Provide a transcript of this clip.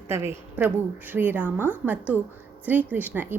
ಪ್ರಭು ಶ್ರೀರಾಮ ಮತ್ತು ಶ್ರೀಕೃಷ್ಣ.